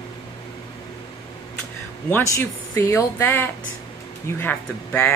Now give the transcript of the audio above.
Once you feel that, you have to back.